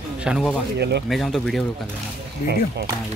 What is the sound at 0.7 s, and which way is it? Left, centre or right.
Speech, right.